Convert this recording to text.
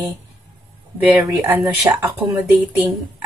Very ano siya, accommodating.